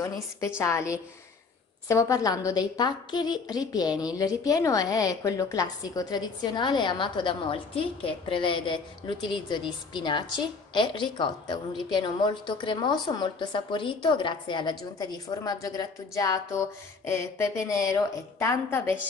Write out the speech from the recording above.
Speciali. Stiamo parlando dei paccheri ripieni. Il ripieno è quello classico, tradizionale, amato da molti, che prevede l'utilizzo di spinaci e ricotta. Un ripieno molto cremoso, molto saporito, grazie all'aggiunta di formaggio grattugiato, pepe nero e tanta besciamella.